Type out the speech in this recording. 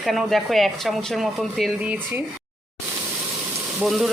এখানেও দেখো 1 চামচের মতন তেল দিয়েছি। বন্ধুরা।